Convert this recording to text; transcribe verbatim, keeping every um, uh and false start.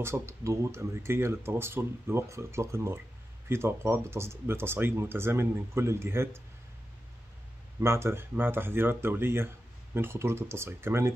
وسط ضغوط أمريكية للتوصل لوقف إطلاق النار، في توقعات بتصعيد متزامن من كل الجهات مع مع تحذيرات دولية من خطورة التصعيد. كمان.